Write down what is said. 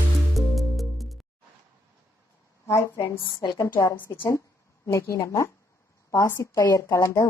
Hi friends, welcome to RM's kitchen. இன்றைக்கி நம்ம பாசிப்பயிர் கலந்த